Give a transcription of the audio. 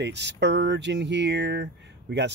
Spurge in here. We got